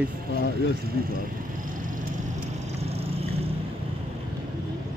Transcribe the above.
Ah, hiyo sijui kwa.